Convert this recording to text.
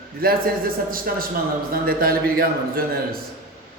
Dilerseniz de satış danışmanlarımızdan detaylı bilgi almanızı öneririz.